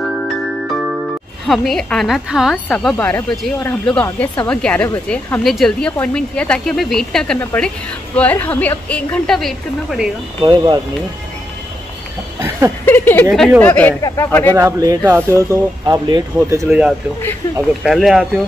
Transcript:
हमें आना था 12:15 बजे और हम लोग आ गए 11:15 बजे। हमने जल्दी अपॉइंटमेंट किया ताकि हमें वेट ना करना पड़े, पर हमें अब 1 घंटा वेट करना पड़ेगा। कोई बात नहीं, ये भी होता है। अगर आप लेट आते हो तो आप लेट होते चले जाते हो, अगर पहले आते हो।